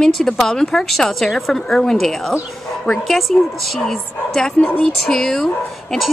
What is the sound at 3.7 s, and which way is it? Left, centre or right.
A woman's voice, centre.